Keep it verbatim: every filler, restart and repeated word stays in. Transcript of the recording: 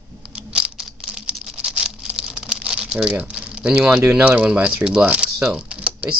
Here we go. Then you wanna do another one by three blocks. So basically,